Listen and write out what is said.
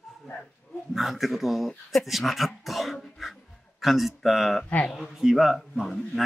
なんてことをしてしまったと感じた日は、まあ、な